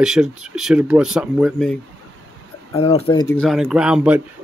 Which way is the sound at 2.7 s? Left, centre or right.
Left.